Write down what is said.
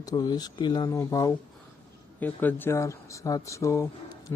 તો 20 કિલોનો ભાવ 1700.